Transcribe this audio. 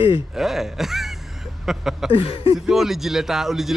Eh. Si pia ulijileta.